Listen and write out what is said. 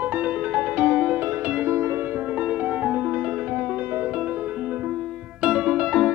(no speech)